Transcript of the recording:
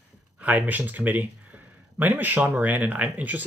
Hi, Admissions Committee. My name is Sean Moran, and I'm interested